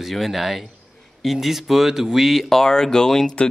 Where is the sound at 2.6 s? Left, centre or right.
Centre.